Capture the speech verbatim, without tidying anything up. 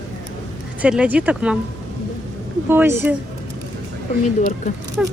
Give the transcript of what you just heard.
Це для діток, мам? Бозі. Помідорка.